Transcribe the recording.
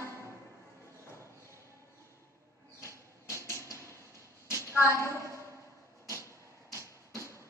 का जो।